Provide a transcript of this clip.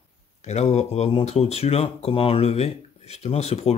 Et là, on va vous montrer au-dessus là comment enlever justement ce problème.